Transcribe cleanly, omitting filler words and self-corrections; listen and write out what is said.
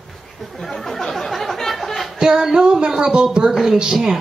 There are no memorable burgling chants.